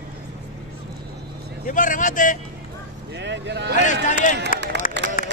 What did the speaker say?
Tiempo de remate. Bien, Vale, está bien.